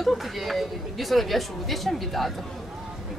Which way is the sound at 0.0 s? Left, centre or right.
Centre.